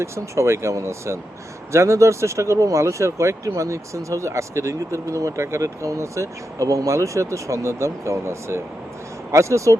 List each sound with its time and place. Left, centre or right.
0.0 s speech: right